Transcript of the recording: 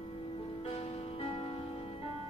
(no speech)